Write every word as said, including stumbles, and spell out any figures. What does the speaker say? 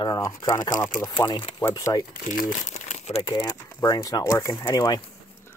I don't know. I'm trying to come up with a funny website to use, but I can't. Brain's not working. Anyway.